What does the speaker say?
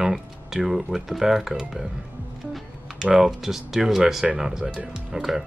Don't do it with the back open. Well, just do as I say, not as I do. Okay.